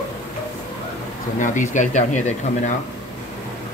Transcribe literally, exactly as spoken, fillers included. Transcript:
So now these guys down here, they're coming out.